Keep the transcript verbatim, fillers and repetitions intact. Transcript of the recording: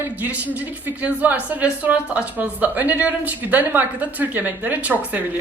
Girişimcilik fikriniz varsa restoran açmanızı da öneriyorum. Çünkü Danimarka'da Türk yemekleri çok seviliyor.